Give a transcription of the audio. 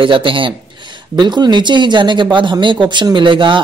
जाते हैं। बिल्कुल नीचे ही जाने के बाद हमें एक ऑप्शन मिलेगा।